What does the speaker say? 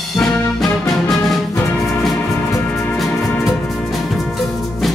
(no speech)